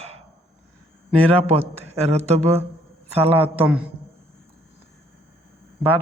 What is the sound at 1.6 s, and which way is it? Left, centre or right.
A man's voice, right.